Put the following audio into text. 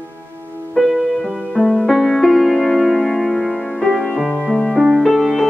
(no speech)